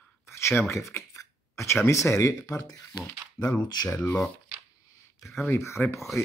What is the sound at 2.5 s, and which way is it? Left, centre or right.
Speech, left.